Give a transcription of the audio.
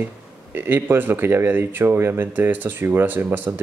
Y pues lo que ya había dicho, obviamente estas figuras se ven bastante